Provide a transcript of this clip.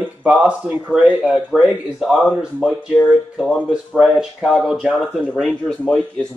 Boston, Greg is the Islanders, Mike Jared, Columbus, Brad, Chicago, Jonathan, the Rangers, Mike is